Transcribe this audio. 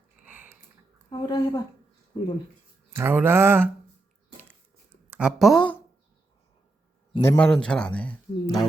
하울아 해봐. 홍돈아. 아우라 아파? 내 말은 잘 안 해. 나.